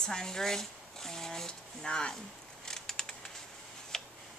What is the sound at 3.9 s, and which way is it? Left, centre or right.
Tick, centre.